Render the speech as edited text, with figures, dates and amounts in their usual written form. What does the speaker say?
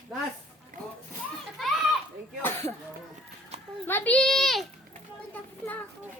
Nas! Thank you. Mabi! Tapos na ako.